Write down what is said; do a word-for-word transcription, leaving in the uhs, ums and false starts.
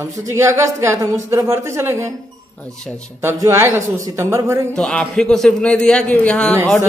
हम सोचे कि अगस्त का है तो हम उस तरह भरते चले गए। अच्छा अच्छा। तब जो आएगा सो सितंबर भरेंगे। तो आप ही को सिर्फ नहीं दिया कि यहाँ और?